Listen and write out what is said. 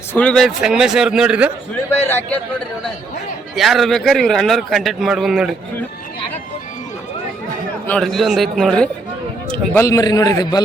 ಸುಳಿಬೈ ಸಂಗಮೇಶ್ ಅವ್ರದ್ದು ನೋಡ್ರಿ ಇದು. ಯಾರು ಬೇಕಾದ್ರೆ ಇವ್ರ ಅಣ್ಣವ್ರ ಕಾಂಟ್ಯಾಕ್ಟ್ ಮಾಡ್ಬೋದು ನೋಡ್ರಿ. ನೋಡ್ರಿ, ಇಲ್ಲಿ ಒಂದು ಐತಿ ನೋಡ್ರಿ, ಬಲ್ ಮರಿ ನೋಡ್ರಿ ಇದು ಬಲ್.